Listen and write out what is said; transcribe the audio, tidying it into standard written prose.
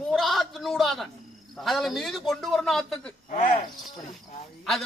பூரா தின்னுடாத, அதுல மீதி கொண்டு வரணும் ஆத்துக்கு. அது.